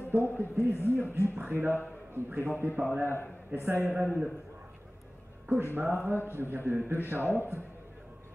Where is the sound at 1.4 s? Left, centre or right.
Right.